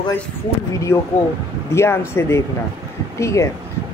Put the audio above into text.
Guys full video को ध्यान से देखना, ठीक है।